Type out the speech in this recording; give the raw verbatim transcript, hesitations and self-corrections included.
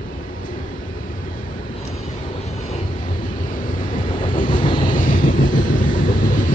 (no speech)